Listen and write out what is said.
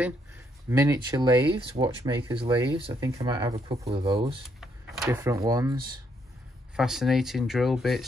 Miniature lathes, watchmakers lathes. I think I might have a couple of those. Different ones. Fascinating drill bits.